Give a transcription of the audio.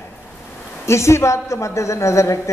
इसी बात को मद्देनजर रखते।